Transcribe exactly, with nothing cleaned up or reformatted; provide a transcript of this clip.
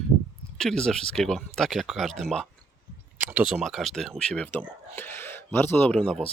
Czyli ze wszystkiego, tak jak każdy ma, to co ma każdy u siebie w domu. Bardzo dobrym nawozem.